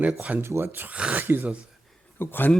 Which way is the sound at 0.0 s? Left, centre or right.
Right.